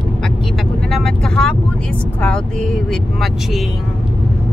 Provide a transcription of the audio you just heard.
Pagkita ko na naman kahapon is cloudy with matching.